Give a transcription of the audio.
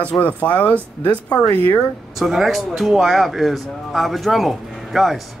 That's where the file is. This part right here. So the next tool I have is I have a Dremel. Guys,